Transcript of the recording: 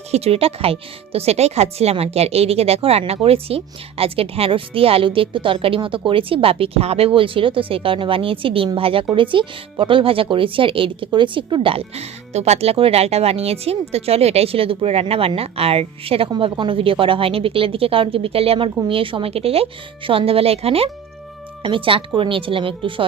খিচুড়িটা খাই, তো সেটাই খাচ্ছিলাম আর কি। আর এইদিকে দেখো রান্না করেছি আজকে ঢ্যাঁড়স দিয়ে আলু দিয়ে একটু তরকারি মতো করেছি, বাপি খাবে বলছিল, তো সেই কারণে বানিয়েছি। ডিম ভাজা করেছি, পটল ভাজা করেছি, আর এইদিকে করেছি একটু ডাল। তো পাতলা করে ডালটা বানিয়েছি। তো চলো এটাই ছিল দুপুরে রান্না বান্না। আর সেরকমভাবে কোনো ভিডিও করা হয়নি বিকেলের দিকে, কারণ কি বিকেলে আমার ঘুমিয়ে সময় কেটে যায়। সন্ধ্যাবেলা এখানে আমি চাট করে নিয়েছিলাম একটু।